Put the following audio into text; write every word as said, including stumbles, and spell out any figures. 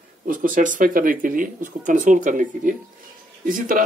उसको सेटिस्फाई करने के लिए, उसको कंसोल करने के लिए। इसी तरह।